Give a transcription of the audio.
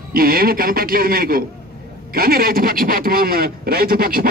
ఇవేమీ కనపట్లేదు మీకు. కానీ రైతు పక్షపాతం.